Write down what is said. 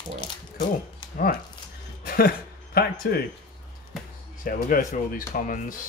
Foil. Cool. Right. Pack 2. So yeah, we'll go through all these commons.